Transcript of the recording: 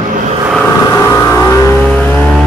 (no speech)